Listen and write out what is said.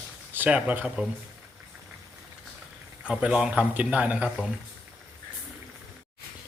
แซ่บแล้วครับผม เอาไปลองทำกินได้นะครับผม